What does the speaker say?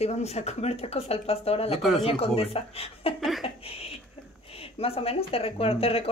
Íbamos a comer tacos al pastor a la colonia Condesa. Más o menos te recuerdo.